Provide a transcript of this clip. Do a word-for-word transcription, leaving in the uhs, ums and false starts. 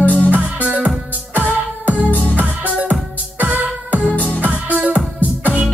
(no speech)